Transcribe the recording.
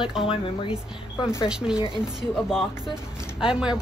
Like all my memories from freshman year into a box. I have my